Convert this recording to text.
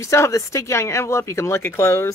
You still have the sticky on your envelope, you can lick it closed.